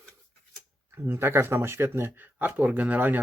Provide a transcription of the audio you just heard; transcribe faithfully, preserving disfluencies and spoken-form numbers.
Ta karta ma świetny artwork, generalnie.